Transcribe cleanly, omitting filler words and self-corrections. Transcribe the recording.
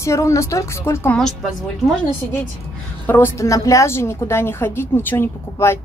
Себе ровно столько, сколько может позволить. Можно сидеть просто на пляже, никуда не ходить, ничего не покупать.